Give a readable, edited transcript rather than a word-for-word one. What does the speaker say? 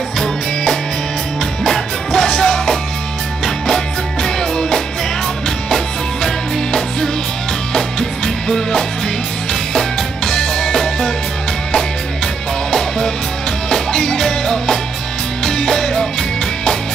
Let the pressure that puts the building down, puts a friendly too. It's people on streets. Eat it up, eat it up.